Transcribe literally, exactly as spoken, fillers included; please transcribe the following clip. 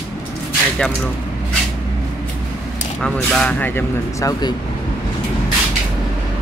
hai trăm luôn. Mã mười ba hai trăm nghìn, sáu ki.